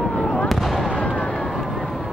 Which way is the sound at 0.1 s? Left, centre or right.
Centre.